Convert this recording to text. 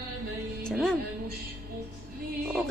تمام.